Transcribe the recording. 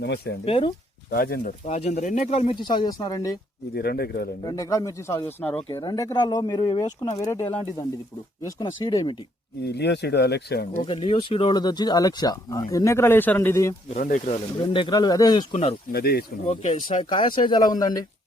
నమస్తే అండి. పేరు? రాజేందర్. రాజేందర్. ఎన్ని ఎకరాలు మిర్చి సాగు చేస్తున్నారండి? ఇది 2 ఎకరాలు అండి. 2 ఎకరాలు మిర్చి సాగు చేస్తున్నారు. ఓకే, 2 ఎకరాల్లో మీరు వేసుకున్న వెరైటీ ఎలాంటిదండి? ఇది ఇప్పుడు వేసుకున్న సీడ్ ఏమిటి? ఈ లియో సీడ్ అలెక్సా అండి. Okay, Leo seed వాళ్ళది వచ్చి అలెక్సా. ఎన్ని ఎకరాలు వేసారండి ఇది? 2 ఎకరాలు అండి. 2 ఎకరాలు అదే వేసుకున్నారు. అదే వేసుకున్నాం. ఓకే, కాయ సైజ్ ఎలా ఉందండి?